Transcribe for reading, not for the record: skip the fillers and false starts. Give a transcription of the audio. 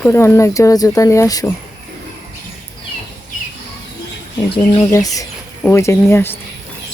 করে অন্য এক জোড়া জুতা নিয়ে আসো, এই জন্য গেছে ওই যে নিয়ে আসতে।